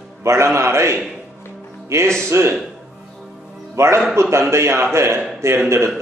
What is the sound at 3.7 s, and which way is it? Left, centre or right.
A man's voice, right.